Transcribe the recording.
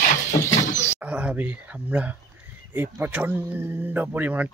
আবে আমরা এই প্রচণ্ড পরিমাণ।